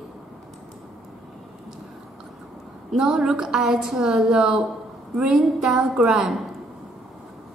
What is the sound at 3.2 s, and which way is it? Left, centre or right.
A woman's voice, centre.